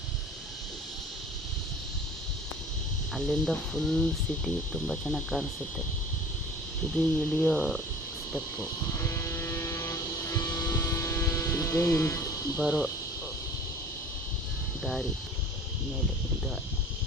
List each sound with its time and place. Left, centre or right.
3.2 s speech: centre
6.9 s speech: centre
9.0 s vehicle: left
11.1 s music: left
12.5 s speech: centre